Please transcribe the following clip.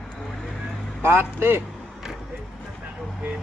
ตัดสิ